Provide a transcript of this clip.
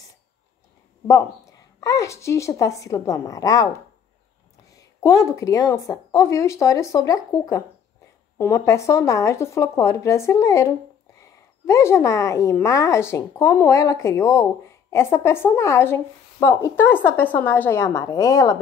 Bom, a artista Tarsila do Amaral, quando criança, ouviu histórias sobre a Cuca, uma personagem do folclore brasileiro. Veja na imagem como ela criou essa personagem. Bom, então essa personagem aí amarela,